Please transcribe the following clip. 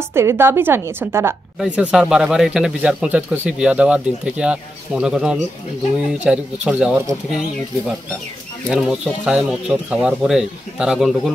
দাবি জানিয়েছেন তারা। স্যার বারে বারে এখানে বিচার পঞ্চায়েত করছি, বিয়া দেওয়ার দিন থেকে মনে করেন 2-4 বছর যাওয়ার পর থেকেই এই ব্যাপারটা। এখানে মদ খায়, মদ খাওয়ার পরে তারা গন্ডগোল।